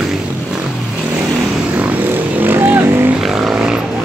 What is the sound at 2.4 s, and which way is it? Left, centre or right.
Vehicle, right.